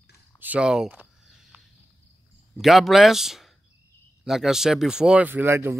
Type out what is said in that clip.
So, God bless. Like I said before, if you like the